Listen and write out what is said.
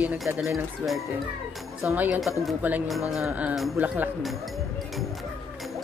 Yung nagdadala ng swerte. So ngayon, patubo pa lang yung mga bulaklak niya.